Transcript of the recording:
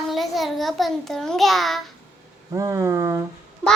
चांगलं सर्ग पंतरून घ्या. हां.